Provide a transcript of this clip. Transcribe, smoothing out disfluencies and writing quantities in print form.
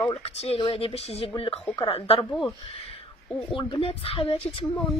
والقتيل وهادي باش يجي يقول لك خوك راه ضربوه. والبنات صحاباتي تما.